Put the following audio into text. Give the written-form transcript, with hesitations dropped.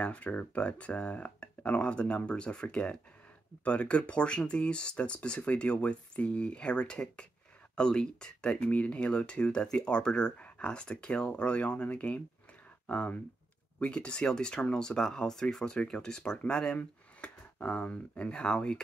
After, but I don't have the numbers, I forget. But a good portion of these that specifically deal with the heretic elite that you meet in Halo 2 that the Arbiter has to kill early on in the game. We get to see all these terminals about how 343 GuiltySpark met him, and how he